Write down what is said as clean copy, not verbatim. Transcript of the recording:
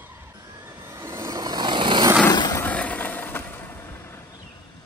(no speech)